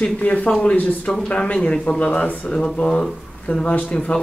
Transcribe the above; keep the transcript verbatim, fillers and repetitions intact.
Či tie fauly, že z čoho pramenili podľa vás, lebo ten váš tým.